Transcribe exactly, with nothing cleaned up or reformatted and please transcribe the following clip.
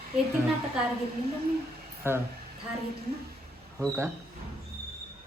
येतील ना आता, कार घेतली ना त्यांनी. हां. थार घेतली ना. हो का?